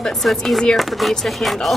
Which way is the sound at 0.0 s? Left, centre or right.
Centre.